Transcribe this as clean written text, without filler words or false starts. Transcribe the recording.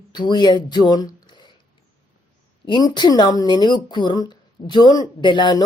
தூய ஜோன். இன்று நாம் நினைவு கூறும் ஜோன் டெலானோ.